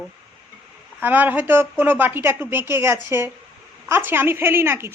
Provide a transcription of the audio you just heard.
আমার হয়তো কোনো বাটিটা একটু বেঁকে গেছে, আছে, আমি ফেলি না কিছু।